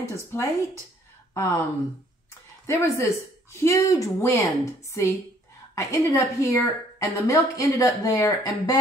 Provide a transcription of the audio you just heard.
Santa's plate. There was this huge wind, see? I ended up here and the milk ended up there, and